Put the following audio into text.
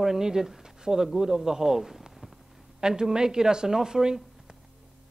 And needed for the good of the whole. And to make it as an offering.